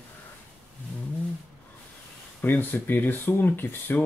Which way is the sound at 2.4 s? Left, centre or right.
Left.